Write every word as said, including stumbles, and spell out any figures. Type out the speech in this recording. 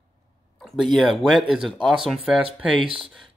But yeah, Wet is an awesome, fast-paced,